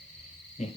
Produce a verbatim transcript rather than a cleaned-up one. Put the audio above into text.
นี่